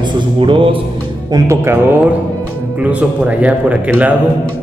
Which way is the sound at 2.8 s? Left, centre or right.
Right.